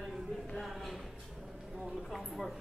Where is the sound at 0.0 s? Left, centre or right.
Centre.